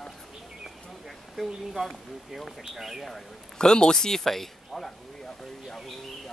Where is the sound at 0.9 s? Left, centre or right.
Centre.